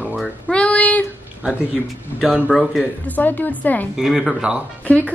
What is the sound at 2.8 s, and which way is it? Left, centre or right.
Speech, left.